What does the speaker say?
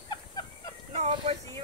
No, pues sí.